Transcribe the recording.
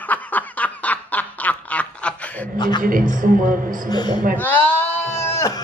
De direitos humanos, cidadã Maria.